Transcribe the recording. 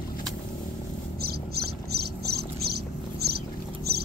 (no speech)